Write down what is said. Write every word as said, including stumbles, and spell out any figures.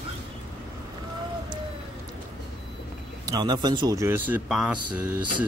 好，那分数我觉得是八十四。